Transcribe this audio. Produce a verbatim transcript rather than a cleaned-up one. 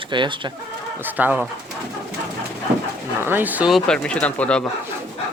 Jeszcze zostało. No, no i super, mi się tam podoba.